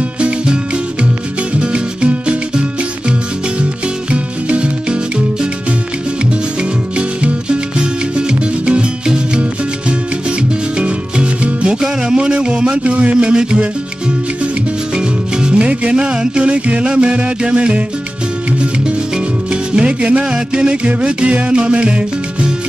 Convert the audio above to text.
Mukara mone go mantu memitwe. Neke na antone ke la mera demele. Neke na atene ke betia nomele.